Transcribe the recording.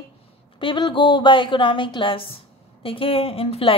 People go by economic class, ठीक है, in flight.